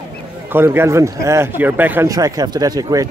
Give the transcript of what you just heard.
Colm Galvin, you're back on track after that a great